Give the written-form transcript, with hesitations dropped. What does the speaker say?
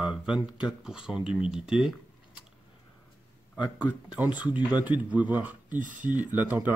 À 24% d'humidité. En dessous du 28, vous pouvez voir ici la température.